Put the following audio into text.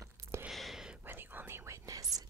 Were the only witness.